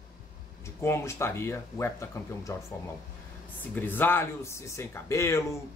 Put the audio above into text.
De como estaria o heptacampeão mundial de Fórmula 1. Se grisalho, se sem cabelo.